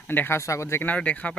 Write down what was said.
দেখা স্বাগত যাই কিনা আৰু দেখা।